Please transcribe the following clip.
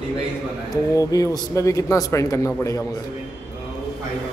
Device बनाया। तो वो भी, उसमें भी कितना स्पेंड करना पड़ेगा मगर? वो 5।